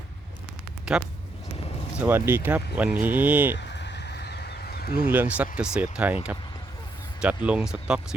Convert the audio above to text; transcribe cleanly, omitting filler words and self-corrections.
ครับ สวัสดีครับวันนี้ รุ่งเรืองทรัพย์เกษตรไทยครับ จัดลงสต็อก